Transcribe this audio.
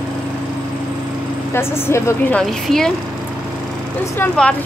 Das ist hier wirklich noch nicht viel. Dann warte ich.